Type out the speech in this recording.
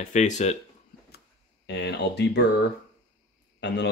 I face it, and I'll deburr, and then